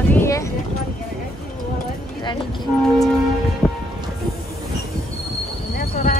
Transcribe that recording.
है रानी की।